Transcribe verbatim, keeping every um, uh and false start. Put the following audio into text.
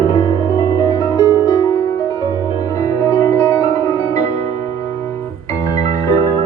(no speech)